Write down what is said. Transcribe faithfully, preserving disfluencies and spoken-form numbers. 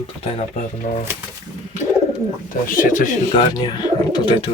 Tutaj na pewno też się coś ogarnie. Tutaj to.